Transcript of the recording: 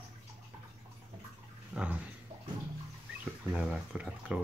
O, przypłynęła akurat koło.